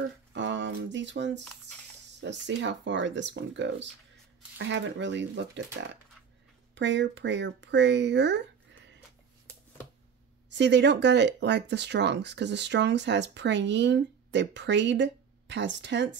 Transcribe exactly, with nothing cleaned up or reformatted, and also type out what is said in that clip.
Um, these ones, let's see how far this one goes. I haven't really looked at that. Prayer, prayer, prayer. See, they don't got it like the Strong's, because the Strong's has praying. They prayed, past tense.